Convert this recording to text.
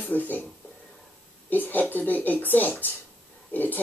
Everything. It had to be exact. It